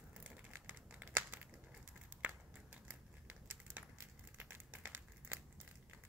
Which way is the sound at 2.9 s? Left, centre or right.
Right.